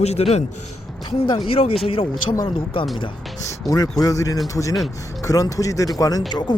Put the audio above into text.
토지들은 평당 1억에서 1억 5천만 원도 호가합니다. 오늘 보여드리는 토지는 그런 토지들과는 조금